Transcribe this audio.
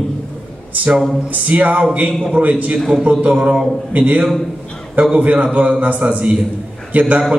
Se há alguém comprometido com o produtor rural mineiro, é o governador Anastasia, que dá